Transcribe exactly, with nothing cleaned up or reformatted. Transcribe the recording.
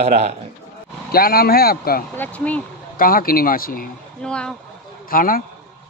रहा है। क्या नाम है आपका? लक्ष्मी। कहाँ के निवासी हैं? नुआव। थाना?